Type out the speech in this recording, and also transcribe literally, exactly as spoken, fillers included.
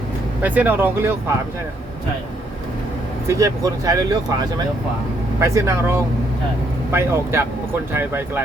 ไปเส้นนางรองก็เลี้ยวขวาไม่ใช่เหรอ ใช่ สี่แยกประโคนชัยแล้วเลี้ยวขวาใช่ไหม เลี้ยวขวา ไปเส้นนางรอง ใช่ ไปออกจากประโคนชัยไปไกล